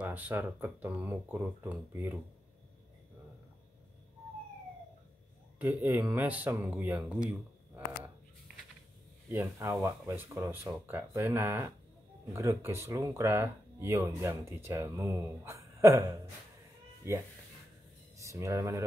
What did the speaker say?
Pasar ketemu kerudung biru. Dhek mesem guyang-guyu. Nah, yen awak wis krasa gak penak, greges lungkrah, yo ndang dijamu. Ya. Bismillahirrahmanirrahim.